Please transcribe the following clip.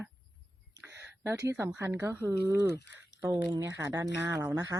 แล้วที่สำคัญก็คือตรงเนี่ยค่ะ ด้านหน้าเรานะคะ